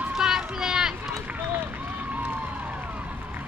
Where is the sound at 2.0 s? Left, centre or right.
Right.